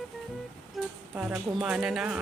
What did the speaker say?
Para gumana na ang